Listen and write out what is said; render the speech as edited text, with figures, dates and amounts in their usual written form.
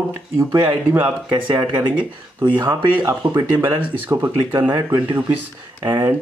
UPI ID में आप कैसे ऐड करेंगे, तो यहाँ पे आपको पेटीएम बैलेंस इसके ऊपर क्लिक करना है, 20 रुपीज़ एंड।